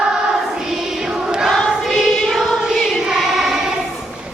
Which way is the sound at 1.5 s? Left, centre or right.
Centre.